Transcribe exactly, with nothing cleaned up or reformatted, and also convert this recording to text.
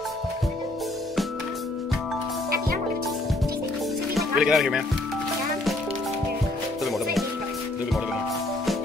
At the end, we're gonna taste it. Taste it. It's gonna be like Really get out of here, man. Yeah. A little bit more, a little bit more. A little bit more, a little bit more.